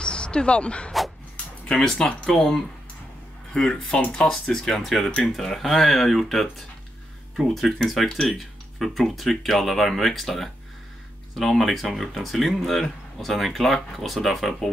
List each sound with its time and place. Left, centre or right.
0.0 s speech: left
2.0 s speech: left
2.3 s speech: centre